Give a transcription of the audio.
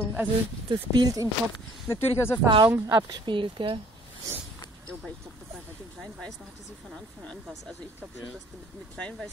Also das Bild im Kopf, natürlich aus Erfahrung abgespielt. Gell? Ja, wobei ich glaube, bei den kleinen Weißen hatte sie von Anfang an was. Also ich glaube schon, dass mit Kleinweiß.